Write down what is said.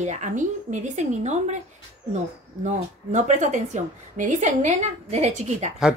A mí me dicen mi nombre, no, no, no presto atención. Me dicen nena desde chiquita.